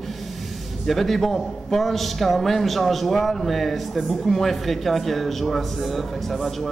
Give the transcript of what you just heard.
Il y avait des bons punchs quand même, Jean Joal, mais c'était beaucoup moins fréquent que Joe Arcel. Fait que ça va à Joe.